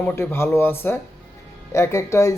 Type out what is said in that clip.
মোটামুটি ভালো আছে। এক একটা।